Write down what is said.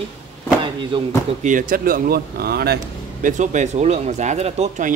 Con này thì dùng cực kỳ là chất lượng luôn. Đó, đây. Bên shop về số lượng và giá rất là tốt cho anh.